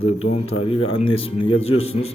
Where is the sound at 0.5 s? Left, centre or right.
Left.